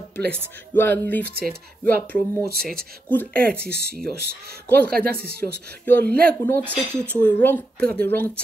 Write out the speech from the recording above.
Blessed, you are lifted, you are promoted. Good health is yours. God's guidance is yours. Your leg will not take you to a wrong place at the wrong time.